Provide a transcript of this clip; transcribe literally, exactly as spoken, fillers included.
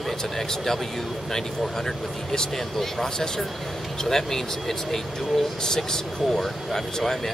It's an X W ninety-four hundred with the Istanbul processor. So that means it's a dual six core. So I'm